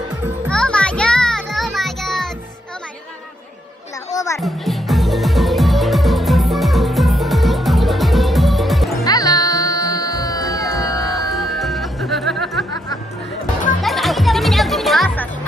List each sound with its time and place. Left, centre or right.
0.5 s music: centre
4.1 s music: centre
4.4 s music: centre
9.0 s music: centre
11.0 s music: centre
13.7 s music: centre